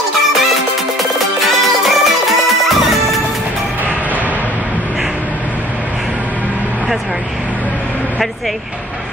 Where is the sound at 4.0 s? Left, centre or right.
Right.